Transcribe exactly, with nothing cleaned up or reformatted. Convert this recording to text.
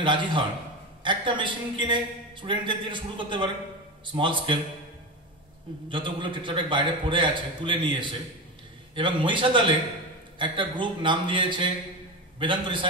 রাজি হন, একটা মেশিন কিনে স্টুডেন্টদের দিয়ে শুরু করতে পারেন, স্মল স্কেল। যতগুলো টেট্রাপ্যাক বাইরে পড়ে আছে তুলে নিয়ে এসে। এবং মহিষাদলে একটা গ্রুপ নাম দিয়েছে বেদান্ত রিসার্চ।